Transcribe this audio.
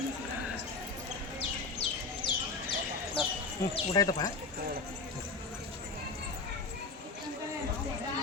ಊಟ ಆಯ್ತಪ್ಪ.